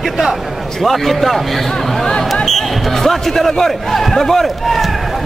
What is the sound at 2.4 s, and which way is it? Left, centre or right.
Speech, centre.